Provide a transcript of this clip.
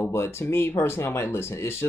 But to me personally, I'm like, listen, it's just